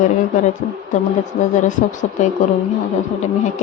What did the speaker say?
वगैरे काय करायचं, तर म्हटलं चला जरा साफसफाई करून घ्या. त्यासाठी मी ह्या.